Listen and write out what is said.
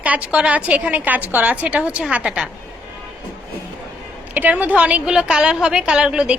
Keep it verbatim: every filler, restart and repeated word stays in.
কাজ করা আছে, এখানে কাজ করা আছে। এটা হচ্ছে হাতাটা। এটার মধ্যে অনেকগুলো কালার হবে, কালারগুলো।